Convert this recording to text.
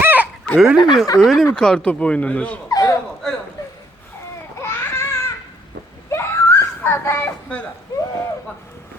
Öyle mi kartopu oynanır? Öyle olmaz, öyle olmaz. Böyle. Bak.